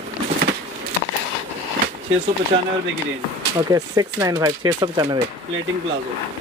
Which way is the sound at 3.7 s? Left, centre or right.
Centre.